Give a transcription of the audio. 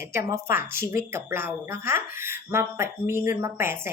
จะมาฝากชีวิตกับเรานะคะ มามีเงินมา800,000